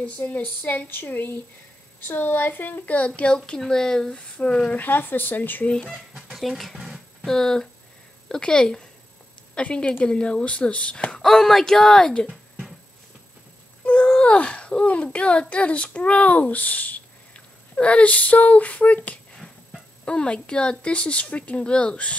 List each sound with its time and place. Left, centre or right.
0.2 s speech: left
3.3 s speech: centre
4.4 s speech: left
6.3 s speech: centre
6.8 s a sound: centre
7.2 s speech: centre
11.1 s speech: centre
13.8 s wail: left
15.1 s speech: left